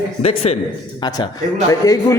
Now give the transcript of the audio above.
দেখছেন? আচ্ছা, এইগুলি।